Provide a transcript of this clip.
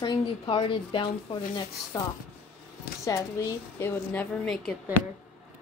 Train departed bound for the next stop. Sadly, it would never make it there.